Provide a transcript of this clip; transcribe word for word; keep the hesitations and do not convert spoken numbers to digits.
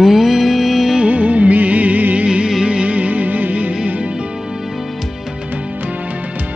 Lumii.